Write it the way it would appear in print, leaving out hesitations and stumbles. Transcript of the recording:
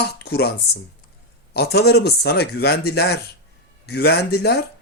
Taht kuransın. Atalarımız sana güvendiler, güvendiler.